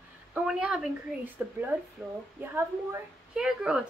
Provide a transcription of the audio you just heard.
And when you have increased the blood flow, you have more hair growth.